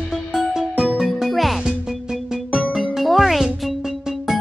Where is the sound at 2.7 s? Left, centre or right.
Centre.